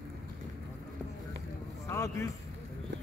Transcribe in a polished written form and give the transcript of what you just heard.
Sağ düz.